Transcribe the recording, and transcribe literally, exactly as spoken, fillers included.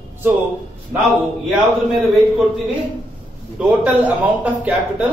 So ನಾವು ಯಾವ್ದ್ರ ಮೇಲೆ ವೇಟ್ ಕೊಡ್ತೀವಿ? Total amount of capital.